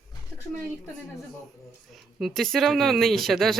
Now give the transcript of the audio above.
Так що мене ніхто не називав. Ну, ти все одно нижча, даже.